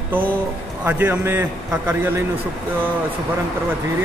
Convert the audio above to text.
તો આજે અમે આ કાર્યાલયનો શુભારંભ કરવા જઈ રહ્યા.